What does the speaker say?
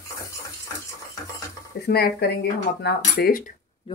इसमें ऐड करेंगे हम अपना पेस्ट जो।